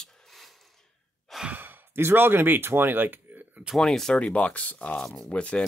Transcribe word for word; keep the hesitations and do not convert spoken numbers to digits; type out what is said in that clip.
These are all gonna be twenty, like twenty, thirty bucks um, within.